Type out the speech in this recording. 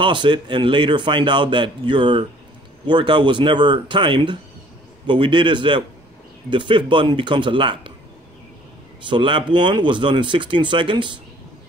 Pause it and later find out that your workout was never timed. What we did is that the fifth button becomes a lap. So lap one was done in 16 seconds.